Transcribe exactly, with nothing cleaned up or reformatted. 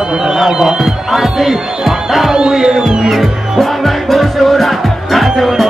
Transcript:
Asi mauye uye wavaimboshora.